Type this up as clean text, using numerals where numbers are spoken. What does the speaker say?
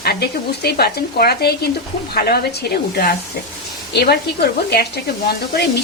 আর দেখে বুঝতেই পারছেন কড়া থেকে কিন্তু খুব ভালোভাবে ছেড়ে উঠে আসছে। এবার কি করব, গ্যাসটাকে বন্ধ করে।